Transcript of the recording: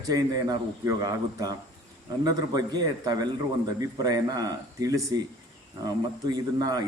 ಚರ್ಚೆಯಿಂದ ಏನಾದ್ರು ಉಪಯೋಗ ಆಗುತ್ತಾ ಅನ್ನೋದ್ರ ಬಗ್ಗೆ ತಾವೆಲ್ಲರೂ ಒಂದು ಅಭಿಪ್ರಾಯನ ತಿಳಿಸಿ ಮತ್ತು ಇದನ್ನು.